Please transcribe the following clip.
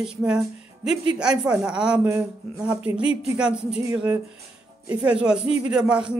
Nicht mehr. Nehmt ihn einfach in die Arme, habt ihn lieb, die ganzen Tiere. Ich werde sowas nie wieder machen.